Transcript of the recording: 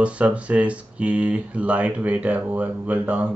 सबसे इसकी light weight है वो है गूगल डांस।